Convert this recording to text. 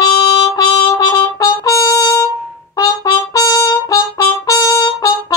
(no speech)